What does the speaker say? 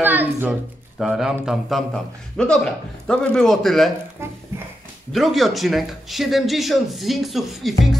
Telewizor. Taram, tam, tam, tam. No dobra, to by było tyle. Drugi odcinek, 70 Zingsów i Finksów.